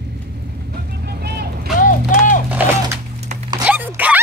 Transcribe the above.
It's